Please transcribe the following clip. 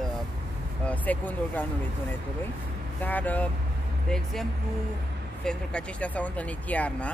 Secundul clanului Tunetului, dar, de exemplu, pentru că aceștia s-au întâlnit iarna.